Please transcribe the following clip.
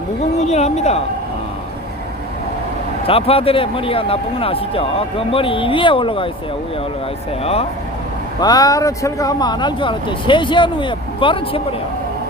무궁무진합니다. 좌파들의 머리가 나쁜 건 아시죠? 그 머리 위에 올라가 있어요. 위에 올라가 있어요. 바로 철거하면 안 할 줄 알았죠. 3시간 후에 바로 쳐버려요.